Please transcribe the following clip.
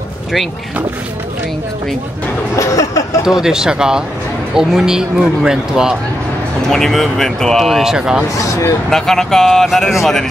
Drink, drink, drink. どうでしたか、オムニムーブメントは。オムニムーブメントは。どうでしたか？なかなか慣れるまでに。